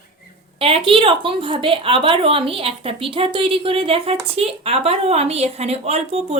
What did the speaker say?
একই রকমভাবে আবারও আমি একটা পিঠা তৈরি করে দেখাচ্ছি। আবারও আমি এখানে অল্প